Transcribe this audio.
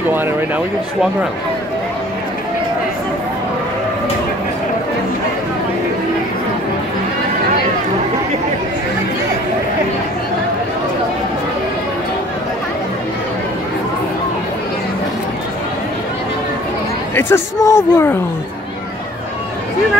Go on it right now. We can just walk around. It's a small world.